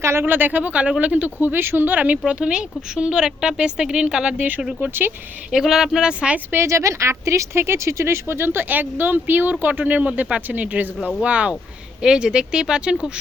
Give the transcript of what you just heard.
কালারগুলো দেখাবো, কালারগুলো কিন্তু খুবই সুন্দর। আমি প্রথমেই খুব সুন্দর একটা পেস্তা গ্রিন কালার দিয়ে শুরু করছি। এগুলোর আপনারা সাইজ পেয়ে যাবেন 38 থেকে 46 পর্যন্ত, একদম পিওর কটনের মধ্যে পাচ্ছেন এই ড্রেসগুলো। ওয়াও, এই যে দেখতেই পাচ্ছেন খুব।